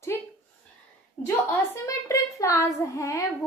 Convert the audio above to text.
ठीक, जो asymmetric flowers हैं।